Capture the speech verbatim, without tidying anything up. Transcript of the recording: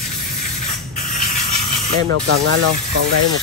Em nào cần alo. Còn đây một.